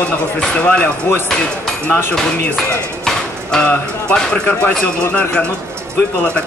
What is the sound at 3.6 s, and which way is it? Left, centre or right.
Speech, centre.